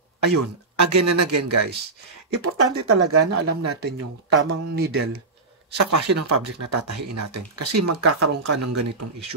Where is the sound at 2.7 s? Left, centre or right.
Right.